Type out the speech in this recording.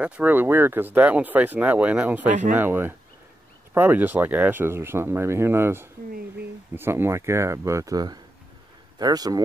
That's really weird because that one's facing that way and that one's facing that way. It's probably just like ashes or something, maybe. Who knows? Maybe. And something like that. But there's some